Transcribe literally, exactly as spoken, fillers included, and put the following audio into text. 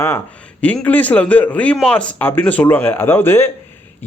இங்கிலீஷில் வந்து ரீமார்ஸ் அப்படின்னு சொல்லுவாங்க. அதாவது.